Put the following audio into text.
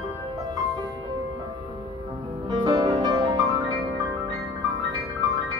(no speech)